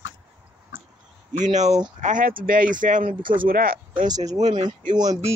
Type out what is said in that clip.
You know, I have to value family because without us as women, it wouldn't be.